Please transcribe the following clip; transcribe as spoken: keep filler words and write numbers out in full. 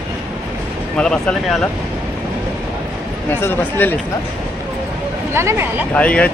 मला बसायला मिळालं नाही, तू बसलेलीस ना? तुला नाही मिळालं? घाई घाई.